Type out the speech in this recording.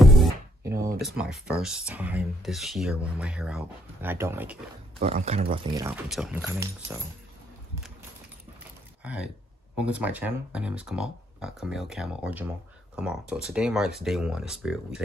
You know, this is my first time this year wearing my hair out, and I don't like it. But I'm kind of roughing it out until homecoming, so. Alright, welcome to my channel. My name is Kamal, not Camille, Camel, or Jamal. Kamal. So today marks day one of Spirit Week.